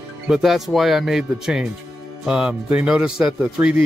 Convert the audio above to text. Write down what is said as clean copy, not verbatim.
But that's why I made the change. They noticed that the 3D